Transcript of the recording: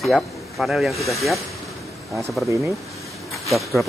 Siap, panel yang sudah siap. Nah, seperti ini. Sudah beberapa.